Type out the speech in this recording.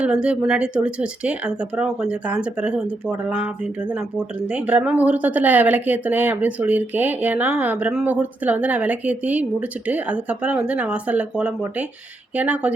வந்து முன்னாடி தொளிச்சு வச்சுட்டேன். அதுக்கப்புறம் கொஞ்சம் காஞ்ச பிறகு வந்து போடலாம் அப்படின்ட்டு வந்து நான் போட்டிருந்தேன். பிரம்ம முகூர்த்தத்தில் விளக்கேற்றினேன் அப்படின்னு சொல்லியிருக்கேன். ஏன்னா பிரம்ம முகூர்த்தத்தில் வந்து நான் விளக்கேற்றி முடிச்சுட்டு அதுக்கப்புறம் வந்து நான் வாசலில் கோலம் போட்டேன். ஏன்னா கொஞ்சம்.